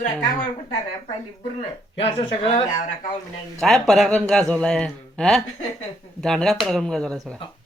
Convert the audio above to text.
ರೊಕ್ಕ ಕೊಟ್ಟಾರಪ್ಪ ಅಲ್ಲಿ ಇಬ್ಬರನ್ನ. हे असं सगळं. ಯಾವ ರೊಕ್ಕ ಮನ್ಯಾಗ. काय पराक्रम गाजवलाय हा, दांडगा पराक्रम गाजवलाय सगळा.